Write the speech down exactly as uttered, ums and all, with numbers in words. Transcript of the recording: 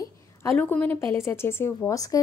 आलू को मैंने पहले से अच्छे से वॉश कर।